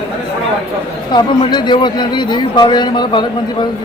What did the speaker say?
आणि पुढे वाटचाल. तर आपण म्हटले देव असल्यानंतर की देवी पावे आणि मला पालकमंत्री.